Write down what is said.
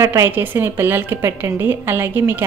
Try చేసి మీ పిల్లలకి పెట్టండి. అలాగే మీకు